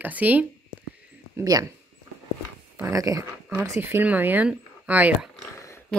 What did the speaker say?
Así. Bien. Para que, a ver si filma bien. Ahí va.